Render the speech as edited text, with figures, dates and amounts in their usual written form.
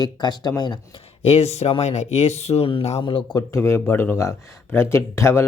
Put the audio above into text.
కష్టమైన, ఏ శ్రమైన యేసు నామములో కొట్టివేయబడునుగా. ప్రతి డెవల్.